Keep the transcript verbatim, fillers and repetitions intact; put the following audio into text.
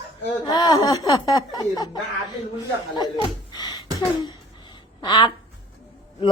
เออกระเป๋า กินน้าอาร์ตไม่รู้เรื่องอะไรเลย อาร์ต